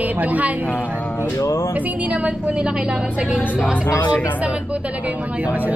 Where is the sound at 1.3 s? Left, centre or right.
Left.